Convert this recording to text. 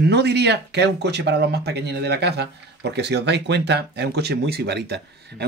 No diría que es un coche para los más pequeñines de la casa, porque si os dais cuenta, es un coche muy sibarita. Es